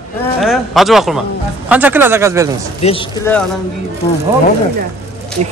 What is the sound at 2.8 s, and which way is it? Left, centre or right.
Speech, centre.